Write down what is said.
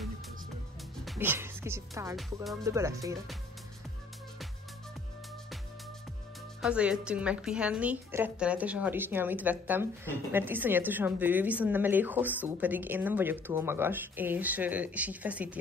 Ez kicsit tág fogalom, de beleférek. Hazajöttünk megpihenni, rettenetes a harisnya, amit vettem, mert iszonyatosan bő, viszont nem elég hosszú, pedig én nem vagyok túl magas, és így feszíti.